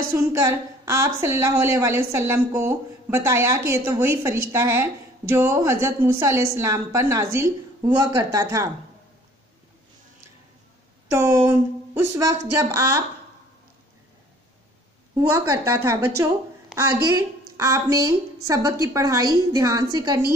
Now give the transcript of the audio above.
सुनकर आप सल्लल्लाहु अलैहि वसल्लम को बताया कि ये तो वही फरिश्ता है जो हज़रत मूसा अलैहिस्सलाम पर नाजिल हुआ करता था। तो उस वक्त जब आप हुआ करता था। बच्चों, आगे आपने सबक की पढ़ाई ध्यान से करनी।